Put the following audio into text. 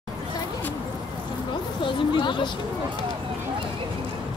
Правда, що землі даже.